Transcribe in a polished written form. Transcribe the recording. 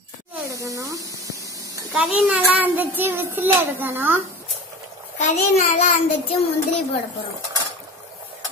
எடுக்கணும். கறி நல்லா வந்துச்சு, விசில் எடுக்கணும். கறி நல்லா வந்துச்சு, முந்திரி போட போறோம்.